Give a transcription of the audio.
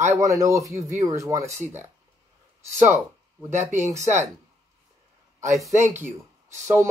I want to know if you viewers want to see that. So, with that being said, I thank you so